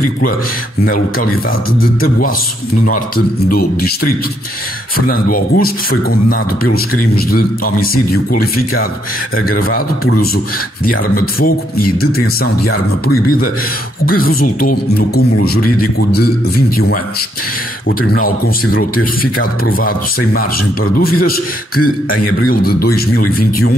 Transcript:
Agrícola na localidade de Tabuaço, no norte do distrito. Fernando Augusto foi condenado pelos crimes de homicídio qualificado agravado por uso de arma de fogo e detenção de arma proibida, o que resultou no cúmulo jurídico de 21 anos. O tribunal considerou ter ficado provado sem margem para dúvidas que, em abril de 2021,